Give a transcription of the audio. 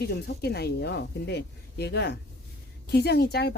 좀 섞인 아이예요. 근데 얘가 기장이 짧아.